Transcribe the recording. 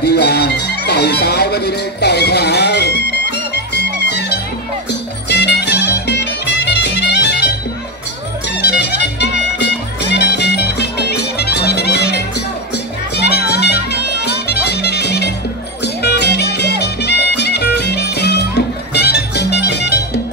ที่ยาต่อยซ้ายมาทีนึงต่อยขวา